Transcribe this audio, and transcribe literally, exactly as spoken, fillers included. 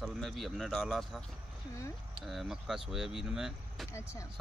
फसल में भी हमने डाला था, मक्का सोयाबीन में। अच्छा।